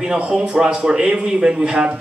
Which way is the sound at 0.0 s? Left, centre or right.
Centre.